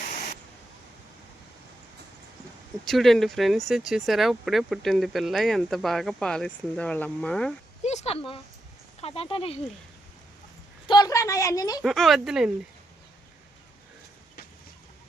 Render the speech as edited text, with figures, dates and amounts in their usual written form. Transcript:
చూడండి ఫ్రెండ్స్, చూసారా, ఇప్పుడే పుట్టింది పిల్ల, ఎంత బాగా పాలిస్తుందో వాళ్ళమ్మ. తీసుకోమ్మా కదంటనే. తోలుకురానా అన్నీ? వద్దులేండి.